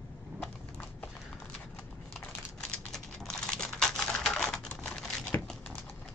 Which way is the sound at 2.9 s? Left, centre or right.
Centre.